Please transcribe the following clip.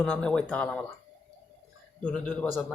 नाही वैताग आला मला. धुणं धुत बसत नाही.